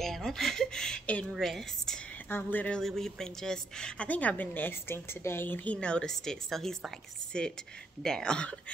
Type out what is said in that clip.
Down and rest. Literally, we've been just, I think I've been nesting today, and he noticed it, so he's like, sit down.